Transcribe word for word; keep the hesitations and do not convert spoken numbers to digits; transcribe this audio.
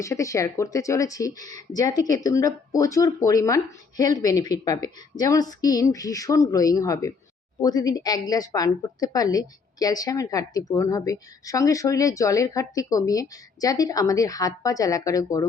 সাথে শেয়ার করতে চলেছি, যা থেকে তোমরা প্রচুর পরিমাণ হেলথ বেনিফিট পাবে। যেমন স্কিন ভীষণ গ্লোয়িং হবে। প্রতিদিন এক গ্লাস পান করতে পারলে ক্যালসিয়ামের ঘাটতি পূরণ হবে, সঙ্গে শরীরে জলের ঘাটতি কমিয়ে যাদের আমাদের হাত পা জ্বালা করে গরম।